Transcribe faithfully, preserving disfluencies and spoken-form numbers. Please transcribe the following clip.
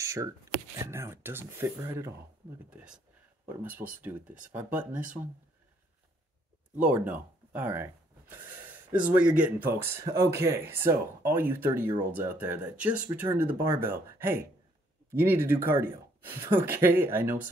Shirt, and now it doesn't fit right at all. Look at this. What am I supposed to do with this? If I button this one? Lord, no. All right. This is what you're getting, folks. Okay, so all you thirty-year-olds out there that just returned to the barbell, hey, you need to do cardio. Okay, I know.